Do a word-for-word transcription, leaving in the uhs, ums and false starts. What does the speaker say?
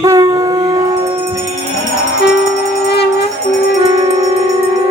(no speech)